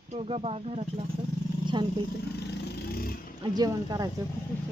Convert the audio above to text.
तो गबा घरातला असं छानपैकी जेवण करायचं. खूप.